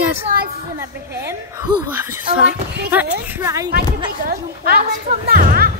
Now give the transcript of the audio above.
Slices and everything. Ooh, I just like a big one. Try. Like a big one. I went on that.